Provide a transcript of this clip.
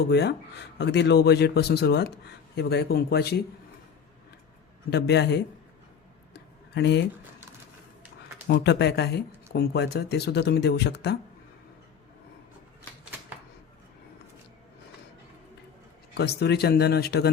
बघूया. अगदी लो बजेटपासून सुरुवात. हे बघा, हे कुंकवाची डबे आहे आणि हे मोठं पॅक आहे कुंकवाचं, ते सुद्धा तुम्ही देऊ शकता. कस्तुरी चंदन अष्टगंध.